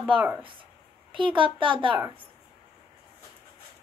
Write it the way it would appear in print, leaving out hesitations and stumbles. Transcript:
Balls. Pick up the dirt.